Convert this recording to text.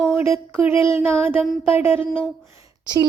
ഓടക്കുഴൽ നാദം പടർന്നു.